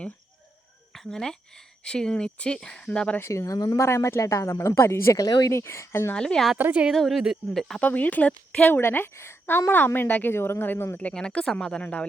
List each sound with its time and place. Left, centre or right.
0.9 s speech: centre
3.2 s speech: left
3.8 s speech: left
4.2 s speech: left
5.2 s speech: left
5.5 s a woman's voice: left
6.1 s speech: centre
6.6 s a woman's voice: right
6.9 s a woman's voice: centre
7.8 s a woman's voice: left
11.1 s speech: centre